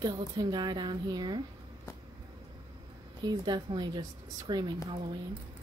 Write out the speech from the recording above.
Skeleton guy down here. He's definitely just screaming Halloween.